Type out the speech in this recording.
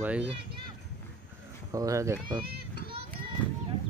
Guys. और देखो।